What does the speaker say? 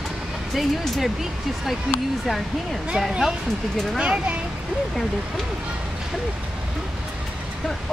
They use their beak just like we use our hands. That helps them to get around. Come here, Verde. Come here. Come here. Come here. Come on.